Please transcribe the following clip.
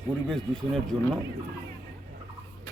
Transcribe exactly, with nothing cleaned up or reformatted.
পরিবেশ দূষণের জন্য।